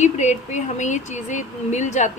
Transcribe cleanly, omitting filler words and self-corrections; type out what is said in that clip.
Cheap rate पे हमें ये चीज़ें मिल जाती।